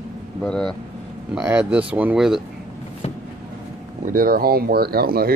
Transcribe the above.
But I'm gonna add this one with it. We did our homework. I don't know who